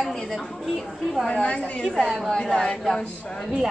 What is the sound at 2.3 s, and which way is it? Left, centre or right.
Speech, centre.